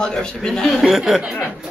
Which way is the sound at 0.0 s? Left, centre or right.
Centre.